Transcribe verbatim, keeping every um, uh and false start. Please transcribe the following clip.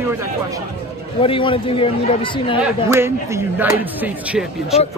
That question. What do you want to do here in the U W C now? Win the United States Championship.